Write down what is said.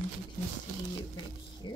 You can see right here.